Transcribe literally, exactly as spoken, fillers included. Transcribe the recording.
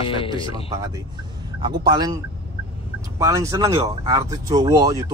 Febri seneng banget iki. Aku paling paling seneng yo artis Jawa.